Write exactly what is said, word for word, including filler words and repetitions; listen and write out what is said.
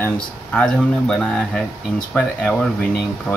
Friends, आज हमने बनाया है inspire award winning.